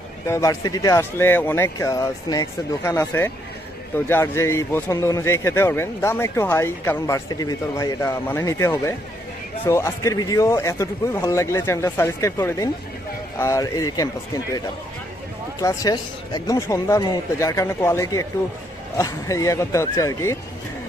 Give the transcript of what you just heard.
তো ভার্সিটিতে আসলে অনেক স্ন্যাক্সের দোকান আছে, তো যার যেই পছন্দ অনুযায়ী খেতে পারবেন। দাম একটু হাই, কারণ ভার্সিটির ভিতর ভাই, এটা মানে নিতে হবে। সো আজকের ভিডিও এতটুকুই, ভালো লাগলে চ্যানেলটা সাবস্ক্রাইব করে দিন। আর এই ক্যাম্পাস কিন্তু এটা ক্লাস শেষ একদম সন্ধ্যার মুহূর্তে, যার কারণে কোয়ালিটি একটু ইয়ে করতে হচ্ছে আর কি।